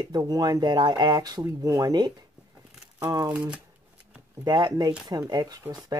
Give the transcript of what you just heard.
The one that I actually wanted. That makes him extra special.